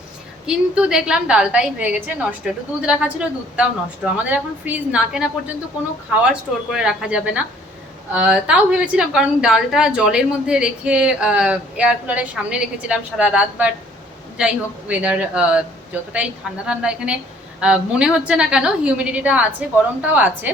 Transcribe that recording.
কিন্তু দেখলাম ডালটাই হয়ে গেছে নষ্ট। একটু দুধ রাখা ছিল, দুধটাও নষ্ট। আমাদের এখন ফ্রিজ না কেনা পর্যন্ত কোনো খাবার স্টোর করে রাখা যাবে না। তাও ভেবেছিলাম, কারণ ডালটা জলের মধ্যে রেখে এয়ার কুলারের সামনে রেখেছিলাম সারা রাত, বাট যাই হোক, ওয়েদার যতটাই ঠান্ডা ঠান্ডা এখানে মনে হচ্ছে না কেন, হিউমিডিটিটা আছে, গরমটাও আছে।